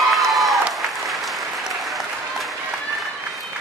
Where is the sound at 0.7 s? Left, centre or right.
Centre.